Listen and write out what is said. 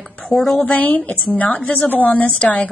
Portal vein, it's not visible on this diagram.